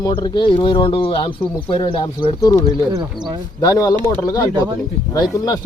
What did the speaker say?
మోటార్కే 22 amps 32 amps పెడుతురు relay, దానివల్ల మోటార్లు కాలిపోతున్నాయి, రైతులు నష్టం.